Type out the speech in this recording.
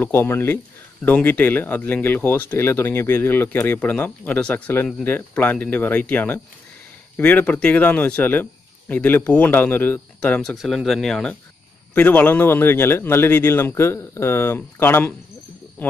Commonly donkey tail അല്ലെങ്കിൽ ഹോസ് tail തുടങ്ങിയ പേരുകളിലൊക്കെ അറിയപ്പെടുന്ന ഒരു സക്സലൻറ്റിന്റെ പ്ലാന്റിന്റെ വെറൈറ്റിയാണ്. ഇവയുടെ പ്രത്യേകത എന്ന് വെച്ചാൽ ഇതിൽ പൂവുണ്ടാകുന്ന ഒരു തരം സക്സലൻറ്റ് തന്നെയാണ്. അപ്പോൾ ഇത് വളർന്നു വന്നു കഴിഞ്ഞാൽ നല്ല രീതിയിൽ നമുക്ക് കാണാൻ.